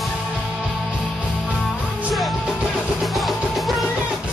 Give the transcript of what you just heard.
Check this out. Bring it!